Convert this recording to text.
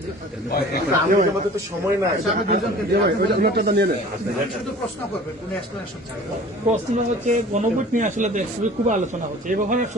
আমাদের তো সময় নাই। শুধু প্রশ্ন করবেন, কোনো এক্সপ্লেনেশন চাই। প্রশ্ন হচ্ছে, গণভোট নিয়ে আসলে দেশ খুব আলোচনা হচ্ছে, এ ব্যাপারে।